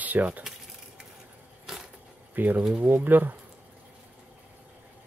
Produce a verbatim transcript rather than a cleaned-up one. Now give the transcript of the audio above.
Первый воблер.